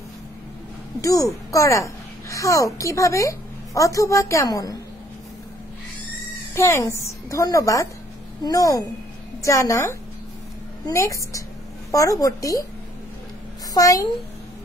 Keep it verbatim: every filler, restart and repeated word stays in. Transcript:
Do করা। How কিভাবে অথবা কেমন। Thanks ধন্যবাদ। নো জানা। নেক্সট পরবর্তী। ফাইন।